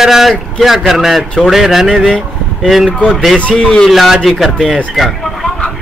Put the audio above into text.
क्या करना है, छोड़े रहने दें इनको, देसी इलाज ही करते हैं इसका।